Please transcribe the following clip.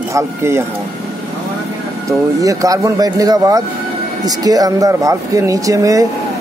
Valve के यहाँ। तो ये कार्बन बैठने के बाद इसके अंदर वाल्व के नीचे में।